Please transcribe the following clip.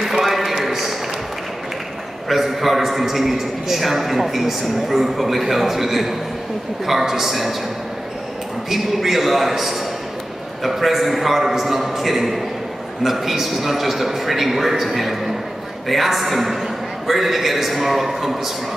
5 years, President Carter has continued to champion peace and improve public health through the Carter Center. When people realized that President Carter was not kidding and that peace was not just a pretty word to him, they asked him, where did he get his moral compass from?